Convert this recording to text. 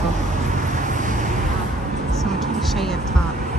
So I'm trying to show you up top.